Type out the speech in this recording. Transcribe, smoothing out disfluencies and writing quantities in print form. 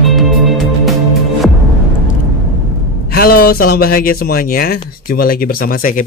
Halo, salam bahagia semuanya. Jumpa lagi bersama saya.